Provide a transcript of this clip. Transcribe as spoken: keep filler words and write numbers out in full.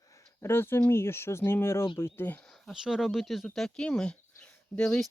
Розумію, що з ними робити. А що робити з такими, де листя?